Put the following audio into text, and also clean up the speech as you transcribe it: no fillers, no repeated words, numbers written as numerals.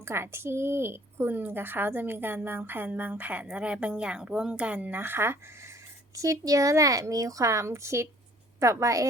กาสที่คุณกับเขาจะมีการวางแผนอะไรบางอย่างร่วมกันนะคะ คิดเยอะแหละ มีความคิดแบบว่า